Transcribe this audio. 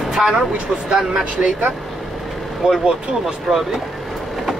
Tunnel, which was done much later, World War II most probably.